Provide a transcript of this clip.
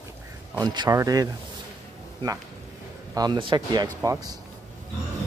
Uncharted. Nah. Let's check the Xbox.